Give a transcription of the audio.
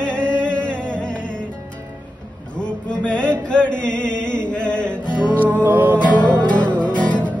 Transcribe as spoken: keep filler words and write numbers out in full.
धूप में खड़ी है तू।